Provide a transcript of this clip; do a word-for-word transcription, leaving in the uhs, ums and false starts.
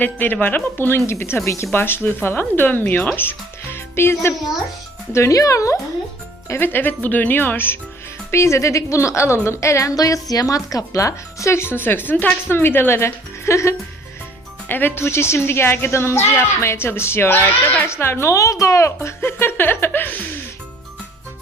Aletleri var ama bunun gibi tabii ki başlığı falan dönmüyor. Biz de Dönüyor. Dönüyor mu? Evet evet bu dönüyor. Biz de dedik bunu alalım. Eren doyasıya matkapla söksün söksün taksın vidaları. Evet, Tuğçe şimdi gergedanımızı yapmaya çalışıyor arkadaşlar. Ne oldu?